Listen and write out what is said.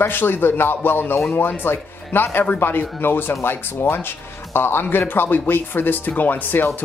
Especially the not well-known ones. Like, not everybody knows and likes Launch. I'm gonna probably wait for this to go on sale to